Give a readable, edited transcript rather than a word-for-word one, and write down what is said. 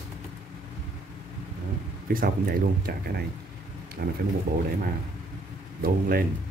Đó, phía sau cũng vậy luôn. Chà, cái này là mình phải mua một bộ để mà đôn lên.